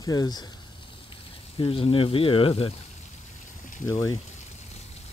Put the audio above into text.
Because here's a new view that really